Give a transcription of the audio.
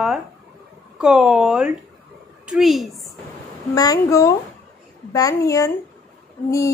Are called trees. Mango, banyan, neem.